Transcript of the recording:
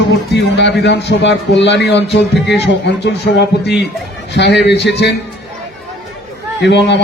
পার্শ্ববর্তী ওন্দা বিধানসভার কল্যাণী অঞ্চল থেকে অঞ্চল সভাপতি সাহেব এসেছেন এবং।